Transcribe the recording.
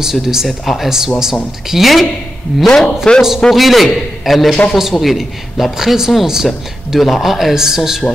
De cette AS60 qui est non phosphorylée, elle n'est pas phosphorylée. La présence de la AS160.